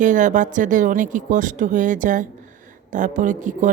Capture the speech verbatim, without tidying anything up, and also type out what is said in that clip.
বাচ্চাদের অনেকই কষ্ট হয়ে যায়। তারপরে কি করা।